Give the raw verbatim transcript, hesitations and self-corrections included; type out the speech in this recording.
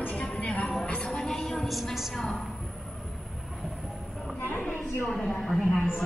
近くでは遊ばないようにしましょう。ならないようにお願いします。